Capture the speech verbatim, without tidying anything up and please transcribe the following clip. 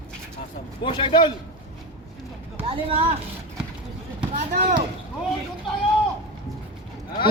Push, idol! Lalim ha! Prado!